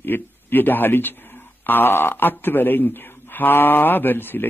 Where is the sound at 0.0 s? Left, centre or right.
Left.